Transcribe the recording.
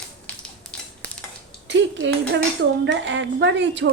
ঠিক এইভাবে তোমরা একবার এই।